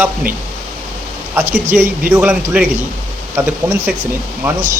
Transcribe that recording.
নেই। আজকে যে এই ভিডিওগুলো আমি তুলে রেখেছি, তাদের কমেন্ট সেকশনে মানুষ।